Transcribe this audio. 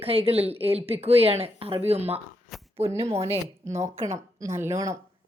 കൈകളിൽ ഏൽപ്പിക്കുകയാണ് അറബി ഉമ്മ. പൊന്നു മോനെ, നോക്കണം നല്ലോണം.